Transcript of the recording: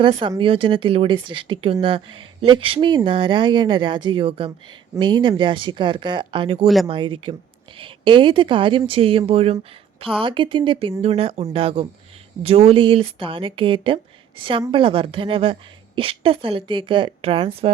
സംയോജനത്തിലൂടെ സൃഷ്ടിക്കുന്ന ലക്ഷ്മി നാരായണ രാജയോഗം മീനം രാശിക്കാർക്ക് അനുകൂലമായിരിക്കും. ഏത് കാര്യം ചെയ്യുമ്പോഴും ഭാഗ്യത്തിന്റെ പിന്തുണ ഉണ്ടാകും. ജോലിയിൽ സ്ഥാനക്കയറ്റം, ശമ്പള വർധനവ്, ഇഷ്ടസ്ഥലത്തേക്ക് ട്രാൻസ്ഫർ.